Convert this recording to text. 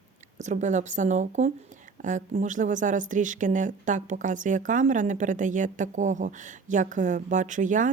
Зробила обстановку. Можливо, зараз трішки не так показує камера, не передає такого, як бачу я.